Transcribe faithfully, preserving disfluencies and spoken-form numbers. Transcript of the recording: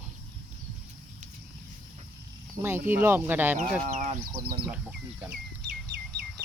ไม้ที่ล้อมก็ได้มันก็ คนมันมักบ่คือกัน